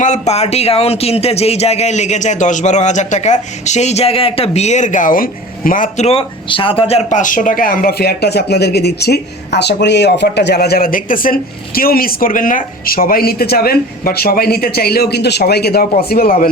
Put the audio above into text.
Party gown কিনতে যেই জায়গায় লেগে যায় 10-12 হাজার টাকা, সেই জায়গায় একটা বিয়ের গাউন মাত্র 7500 টাকায় আমরা ফেয়ার টাচ আপনাদেরকে দিচ্ছি। আশা করি এই অফারটা যারা যারা দেখতেছেন কেউ মিস করবেন না, সবাই নিতে চাবেন, বাট সবাই নিতে চাইলেও কিন্তু সবাইকে দেওয়া পসিবল হবে না।